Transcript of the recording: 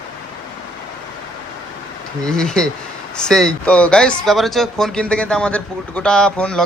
ঠিক সেই তো গাইস, ব্যাপার হচ্ছে ফোন কিনতে কিনতে আমাদের গোটা ফোন।